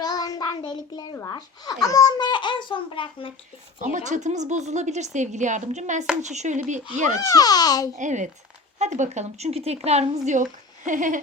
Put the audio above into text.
Buralarından delikleri var. Ama onları en son bırakmak istiyorum. Ama çatımız bozulabilir sevgili yardımcım. Ben senin için şöyle bir yer açayım. Hey! Evet. Hadi bakalım. Çünkü tekrarımız yok.